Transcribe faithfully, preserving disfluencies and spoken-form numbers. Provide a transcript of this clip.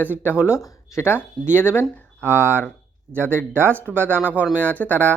অ্যাসিডটা হলো সেটা দিয়ে দেবেন। আর যাদের ডাস্ট বা দানা ফর্মে আছে তারা।